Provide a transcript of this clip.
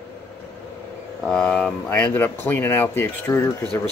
I ended up cleaning out the extruder because there was